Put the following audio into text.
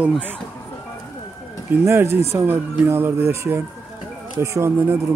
Olmuş. Binlerce insan var bu binalarda yaşayan ve şu anda ne durum?